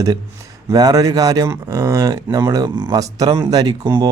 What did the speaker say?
വേറൊരു കാര്യം, നമ്മൾ വസ്ത്രം ധരിക്കുമ്പോൾ.